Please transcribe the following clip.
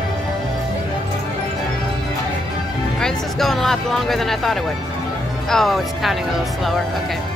All right, this is going a lot longer than I thought it would. Oh, it's counting a little slower. Okay.